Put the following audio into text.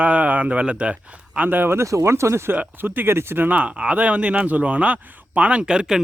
அந்த வெல்லத்தை அந்த வந்து ஒன்ஸ் வந்து சுத்திகரிச்சிட்டோன்னா அதை வந்து என்னன்னு சொல்லுவாங்கன்னா பனங்கற்கண்டு.